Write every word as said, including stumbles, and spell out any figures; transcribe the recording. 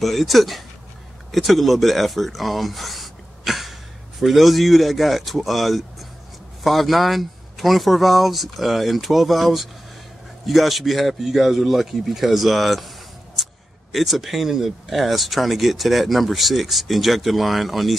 But it took it took a little bit of effort. Um, for those of you that got uh, five nine, twenty-four valves uh, and twelve valves, you guys should be happy. You guys are lucky because uh, it's a pain in the ass trying to get to that number six injector line on these.